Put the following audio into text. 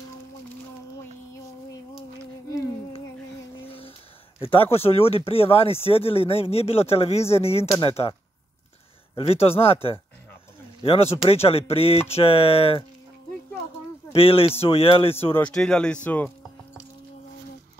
I tako su ljudi prije vani sjedili, nije bilo televizije ni interneta. Jel vi to znate? I onda su pričali priče, pili su, jeli su, roštiljali su.